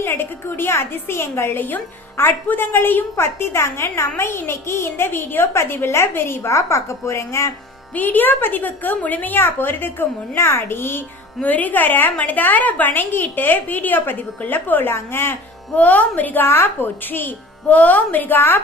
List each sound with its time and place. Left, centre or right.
0.0 s a woman's voice: left
7.9 s a woman's voice: left
15.7 s a woman's voice: centre